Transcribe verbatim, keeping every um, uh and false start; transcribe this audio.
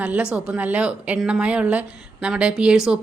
നല്ല സോപ്പ്, നല്ല എണ്ണമയമുള്ള നമ്മുടെ പിയേഴ്സ് സോപ്പ്.